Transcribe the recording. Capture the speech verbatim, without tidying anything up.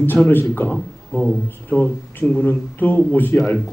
괜찮으실까? 어, 저 친구는 또 옷이 얇고.